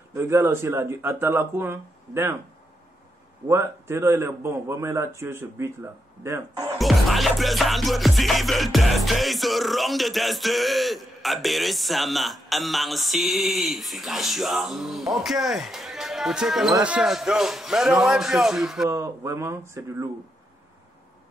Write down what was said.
Le gars là aussi, il a du Atalaku, hein. Damn. Ouais, Théodore, il est bon. Vraiment, il a tué ce beat là. Damn. Allez présenter, s'ils veulent tester, ils seront détestés. Abirisama, Amansi, Fication. Okay, we take another shot. Non, ce clip, vraiment, c'est du lourd.